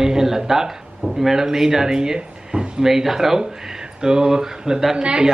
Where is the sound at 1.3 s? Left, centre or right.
Centre.